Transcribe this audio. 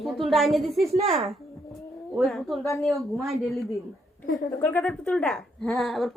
পুতুলটা এনে দিছিস না, ওই পুতুলটা নিয়ে ঘুমায় ডেলি দিন। কলকাতার পুতুলটা? হ্যাঁ, আবার।